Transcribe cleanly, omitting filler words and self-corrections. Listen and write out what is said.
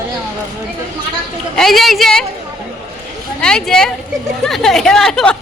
এই যে, এই যে, এই যে, এবার।